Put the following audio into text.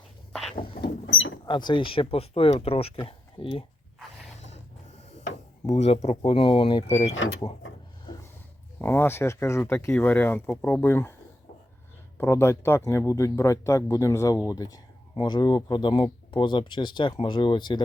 А цей ще постояв трошки і був запропонований перекупу. У нас, я ж кажу, такий варіант. Попробуємо продати так, не будуть брати так, будемо заводити. Можливо, продамо по запчастях, можливо, ціля.